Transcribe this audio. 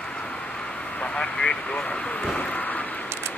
Behind 2 8 Doha.